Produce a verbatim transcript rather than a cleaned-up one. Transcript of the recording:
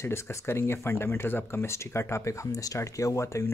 से डिस्कस करेंगे। Fundamentals of chemistry का टॉपिक हमने स्टार्ट किया हुआ था। यूनिट।